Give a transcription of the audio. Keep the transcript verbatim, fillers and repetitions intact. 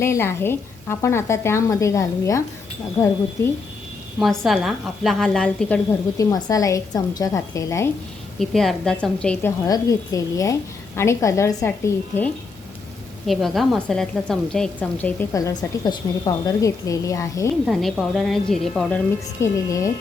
आहे. आपण आता त्यामध्ये घालूया घरगुती मसाला. आपला हा लाल तिखट घरगुती मसाला एक चमचा घातलेला आहे. इथे अर्धा चमचा इथे हळद घेतलेली आहे आणि कलरसाठी इथे हे बघा मसाल्यातला चमचा एक चमचा इथे कलरसाठी काश्मीरी पावडर घेतलेली आहे. धने पावडर आणि जिरे पावडर मिक्स केलेली आहे.